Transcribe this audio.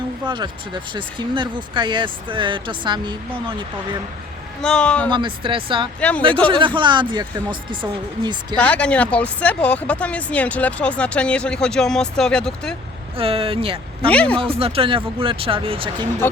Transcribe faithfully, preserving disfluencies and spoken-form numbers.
Uważać przede wszystkim. Nerwówka jest e, czasami, bo no nie powiem, No, no mamy stresa. Ja mówię, to- Najgorzej na Holandii, jak te mostki są niskie. Tak, a nie na Polsce, bo chyba tam jest, nie wiem, czy lepsze oznaczenie, jeżeli chodzi o mosty, o wiadukty? E, nie, tam nie? nie ma oznaczenia w ogóle, trzeba wiedzieć, jakie.